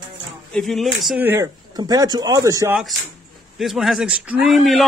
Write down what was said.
If you look see here, compared to other sharks, this one has an extremely long.